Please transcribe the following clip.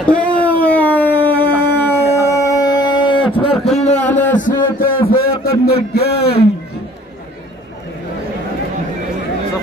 تبارك الله على سي توفيق النقاي.